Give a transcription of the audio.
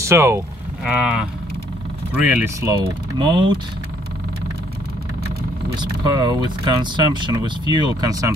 So, really slow mode with fuel consumption.